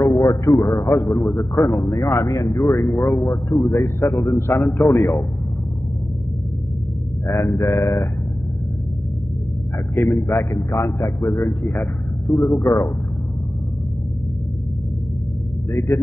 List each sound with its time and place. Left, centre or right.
0.0 s a man's voice: left
7.2 s a man's voice: left
9.9 s a man's voice: left
15.9 s a man's voice: left